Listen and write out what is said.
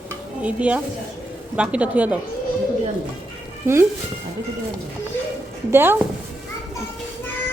এই দিয়া বাকিটা থুয়ে দাও। হুম, দাও।